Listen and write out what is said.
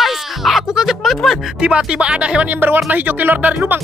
Aku kaget banget, teman. Tiba-tiba ada hewan yang berwarna hijau keluar dari lubang.